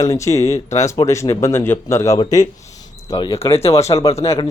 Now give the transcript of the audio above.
నుంచి ట్రాన్స్పోర్టేషన్ ఇబ్బంది అని చెప్తున్నారు కాబట్టి ఎక్కడైతే వర్షాలు పడుతున్నాయో అక్కడి.